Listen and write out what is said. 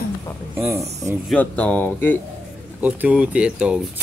Iya to, iki kudu diitung.